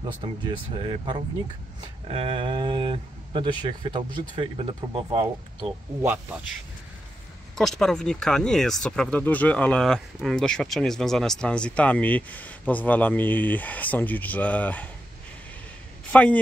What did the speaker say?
Dostęp, gdzie jest parownik. Będę się chwytał brzytwy i będę próbował to łatać. Koszt parownika nie jest co prawda duży, ale doświadczenie związane z tranzytami pozwala mi sądzić, że fajnie.